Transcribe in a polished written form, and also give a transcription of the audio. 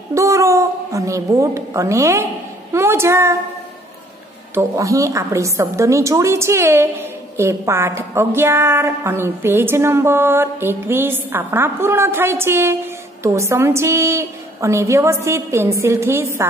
દોરો અને બૂટ અને મોજા. તો અહીં આપણી શબ્દની જોડી છે એ પાઠ 11 અને પેજ નંબર 21 આપણા પૂર્ણ થાય છે. તો સમજી અને વ્યવસ્થિત પેન્સિલથી.